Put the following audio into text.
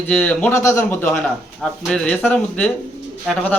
যে মোটা তাজার মধ্যে হয় না, আপনার রেসারের মধ্যে একটা কথা।